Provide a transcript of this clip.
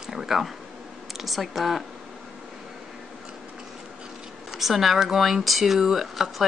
There we go. Just like that. So now we're going to apply